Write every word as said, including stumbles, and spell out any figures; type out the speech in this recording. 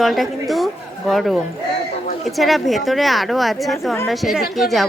জলটা কিন্তু গরম। এছাড়া ভেতরে আরও আছে, তো আমরা সেদিকে যাব।